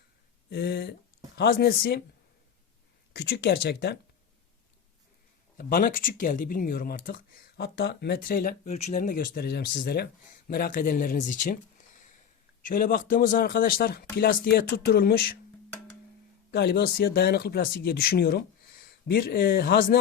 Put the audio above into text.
Haznesi küçük gerçekten. Bana küçük geldi, bilmiyorum artık. Hatta metreyle ölçülerini de göstereceğim sizlere, merak edenleriniz için. Şöyle baktığımız zaman arkadaşlar, plastiğe tutturulmuş. Galiba ısıya dayanıklı plastik diye düşünüyorum. Bir hazne.